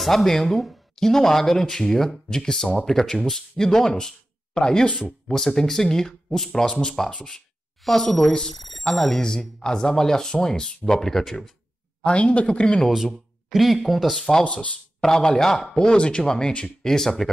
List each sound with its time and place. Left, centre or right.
0.0 s speech: centre
8.9 s speech: centre
9.2 s speech: centre
12.0 s speech: left
12.9 s speech: centre
14.4 s speech: left
15.0 s speech: centre